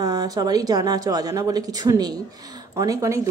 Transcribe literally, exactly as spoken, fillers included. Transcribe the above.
সবারই জানা আছে, অজানা বলে কিছু নেই। অনেক অনেক।